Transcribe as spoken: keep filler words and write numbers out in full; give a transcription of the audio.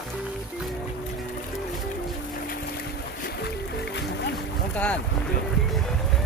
Bongkahan.